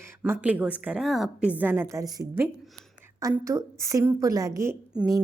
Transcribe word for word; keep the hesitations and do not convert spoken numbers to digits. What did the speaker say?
ಮಕ್ಕಳಿಗೋಸ್ಕರ ಪಿಜ್ಜಾನ ತರಿಸಿದ್ವಿ. ಅಂತೂ ಸಿಂಪಲಾಗಿ. ನೀನು.